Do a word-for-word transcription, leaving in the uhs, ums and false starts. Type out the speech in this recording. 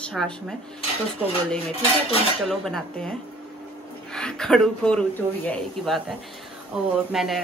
छाछ में, तो उसको बोलेंगे, ठीक है। तो चलो बनाते हैं खड़ू खोरू जो भी है, एक ही बात है। और मैंने।